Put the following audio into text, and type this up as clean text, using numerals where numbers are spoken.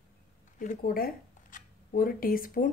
இது கூட 1 டீஸ்பூன்.